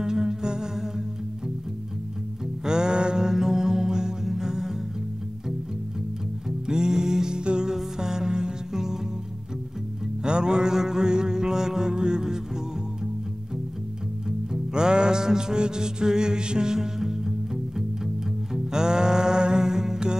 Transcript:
Turnpike, riding on a wet night, neath the refinery's glow, out where the great black rivers flow. License, registration, I ain't got.